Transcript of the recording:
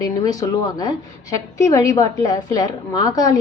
அப்படின்னுமே சொல்லுவாங்க. சக்தி வழிபாட்டில் சிலர் மாகாளி.